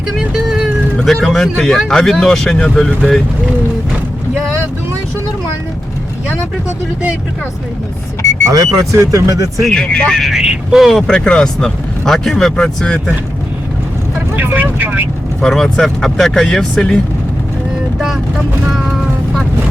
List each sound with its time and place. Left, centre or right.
0.2 s vehicle: centre
0.9 s speech: centre
8.4 s speech: right
9.6 s speech: centre
10.2 s speech: centre
11.1 s speech: centre
14.3 s speech: right
15.4 s speech: centre
18.7 s speech: centre